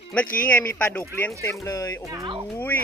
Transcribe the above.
เมื่อกี้ไงมีปลาดุกเลี้ยงเต็มเลย โอ้โหย